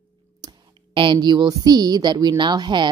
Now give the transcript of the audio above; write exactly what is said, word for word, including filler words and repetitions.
And you will see that we now have